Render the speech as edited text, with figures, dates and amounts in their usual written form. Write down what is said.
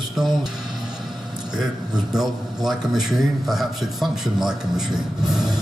Stones. It was built like a machine, perhaps it functioned like a machine.